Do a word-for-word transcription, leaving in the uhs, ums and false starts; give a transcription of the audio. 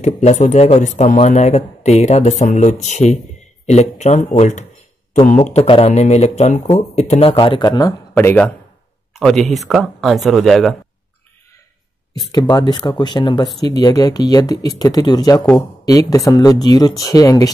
Plus हो जाएगा और इसका मान आएगा तेरह दशमलव छः इलेक्ट्रॉन वोल्ट। तो मुक्त कराने में इलेक्ट्रॉन को इतना कार्य करना पड़ेगा और यही इसका आंसर हो जाएगा। इसके बाद इसका question number C दिया गया कि यदि स्थितिज ऊर्जा को एक दशमलव जीरो छः।